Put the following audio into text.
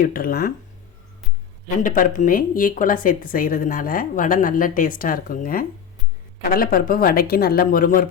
விட்டுறலாம். ரெண்டு பருப்புமே ஈக்குவலாக சேர்த்து செய்கிறதுனால வடை நல்லா டேஸ்ட்டாக இருக்குங்க. கடலைப்பருப்பு வடைக்கு நல்லா மொறுமொறுப்பு.